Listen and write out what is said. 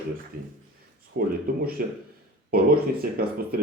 Схожі, тому що порочність, яка спостерігається.